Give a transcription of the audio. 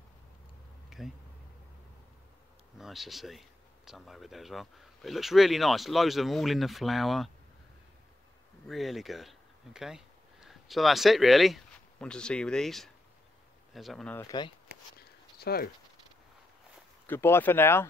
Okay, nice to see. Some over there as well. But it looks really nice. Loads of them all in the flower. Really good. Okay, so that's it really. Want to see you with these. There's that one, okay. So, goodbye for now.